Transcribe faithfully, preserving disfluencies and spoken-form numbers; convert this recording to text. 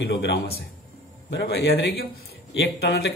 Kilogram હશે, બરાબર? યાદ રહી ગયું? એક ટન એટલે.